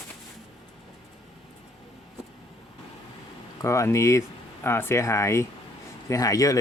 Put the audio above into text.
ก็อันนี้ เสียหาย เยอะเลย